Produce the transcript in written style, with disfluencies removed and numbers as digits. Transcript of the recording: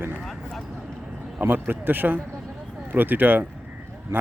না। আমার প্রত্যাশা প্রতিটা।